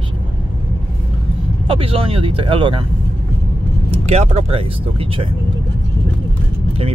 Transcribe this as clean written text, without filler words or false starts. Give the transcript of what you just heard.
Ho bisogno di te. Allora, che apro presto, chi c'è? Che mi